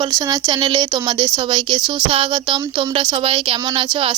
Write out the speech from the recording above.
সোনা চ্যানেলে তোমাদের সবাইকে সুস্বাগতম। তোমরা সবাই কেমন আছো?